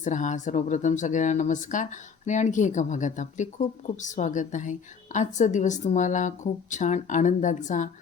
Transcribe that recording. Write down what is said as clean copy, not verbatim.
राहा. सर्वप्रथम सगळ्यांना नमस्कार आणि आणखी एका भागात आपले खूप खूप स्वागत आहे. आजचा दिवस तुम्हाला खूप छान आनंदाचा.